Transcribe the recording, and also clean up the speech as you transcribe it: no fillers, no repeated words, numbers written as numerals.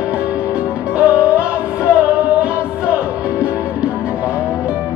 없어 없어.